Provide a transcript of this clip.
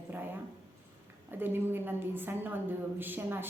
ಅಭಿಪ್ರಾಯ. ಅದೇ ನಿಮಗೆ ನನ್ನ ಈ ಸಣ್ಣ ಒಂದು ವಿಷಯನ.